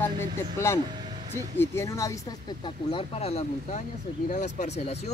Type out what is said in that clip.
Totalmente plana, ¿sí? Y tiene una vista espectacular para las montañas, se mira las parcelaciones.